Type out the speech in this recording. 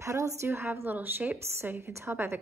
Petals do have little shapes, so you can tell by the